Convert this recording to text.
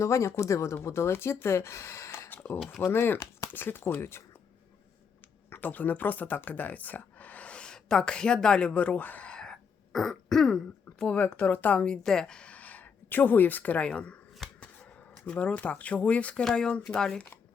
Куди воно буде летіти, вони слідкують. Тобто не просто так кидаються. Так, я далі беру по вектору, там йде Чугуївський район. Беру так, Чугуївський район далі.